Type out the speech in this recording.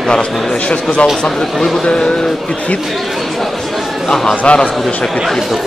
Зараз ми, що сказав Олександр, коли буде підхід? Ага, зараз буде ще підхід до.